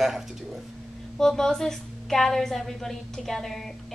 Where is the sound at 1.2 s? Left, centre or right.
Centre.